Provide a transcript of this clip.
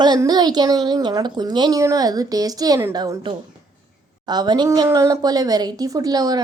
ഞങ്ങൾ എന്ത് കഴിക്കുകയാണെങ്കിലും ഞങ്ങളുടെ കുഞ്ഞനിയനോ അത് ടേസ്റ്റ് ചെയ്യാനുണ്ടാവും കേട്ടോ. അവനും ഞങ്ങളെ പോലെ വെറൈറ്റി ഫുഡ് ലവറാണ്.